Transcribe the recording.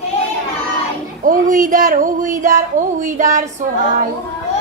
O whither, O whither, O whither so high.